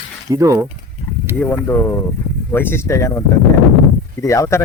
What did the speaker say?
ಇದು ಈ ಒಂದು ವೈಶಿಷ್ಟ್ಯ ಏನು ಅಂತಂದರೆ, ಇದು ಯಾವ ಥರ.